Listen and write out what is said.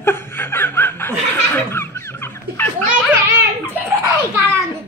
My turn. I got on the